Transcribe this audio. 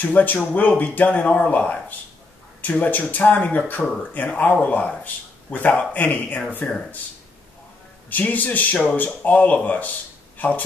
To let your will be done in our lives, to let your timing occur in our lives without any interference. Jesus shows all of us how to